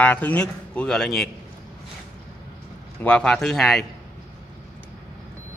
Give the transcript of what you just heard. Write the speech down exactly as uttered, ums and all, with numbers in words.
Pha thứ nhất của rờ le nhiệt qua pha thứ hai.